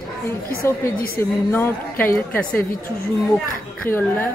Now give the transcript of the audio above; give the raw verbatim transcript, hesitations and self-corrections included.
Et qui ça peut dire c'est mon nom qui a, qui a servi toujours mot créole là?